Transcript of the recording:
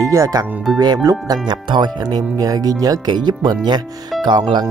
Cần VPN lúc đăng nhập thôi, anh em ghi nhớ kỹ giúp mình nha. Còn lần.